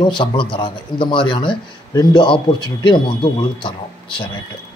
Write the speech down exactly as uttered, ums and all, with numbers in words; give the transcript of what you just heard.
சம்பளம் தராங்க. இந்த மாதிரியான ரெண்டு ஆப்பர்ச்சுனிட்டி நம்ம வந்து உங்களுக்கு தர்றோம். சரி, ரைட்டு.